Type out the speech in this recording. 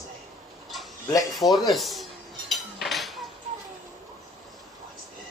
Black Forest.